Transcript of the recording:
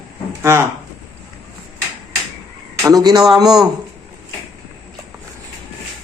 Ha? Anong ginawa mo?